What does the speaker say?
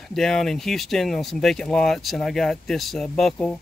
Down in Houston on some vacant lots, and I got this buckle.